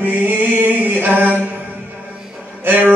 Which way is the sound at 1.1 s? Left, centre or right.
Right.